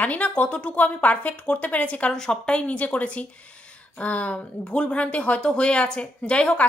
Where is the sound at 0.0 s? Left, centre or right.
Left.